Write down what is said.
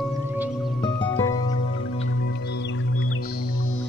(no speech)